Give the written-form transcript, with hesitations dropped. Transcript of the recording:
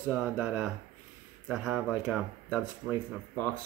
That have like that's like a box.